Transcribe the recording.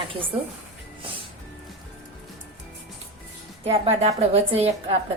નાખીશું. ત્યારબાદ આપણે વચ્ચે એક આપણે